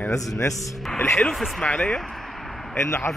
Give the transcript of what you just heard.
هينزل ناس. الحلو في اسماعيليه ان.